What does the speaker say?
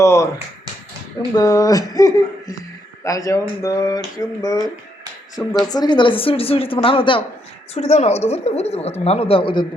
সুন্দর তানিশা, সুন্দর সুন্দর সুন্দর। ছুরি কিন্তু লাগছে, ছুরি ছুরি তোমার নানু দাও, ছুরি দাও না, তোমার নানু দাও। ওই।